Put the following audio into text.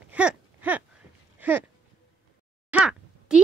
H, H, H. H.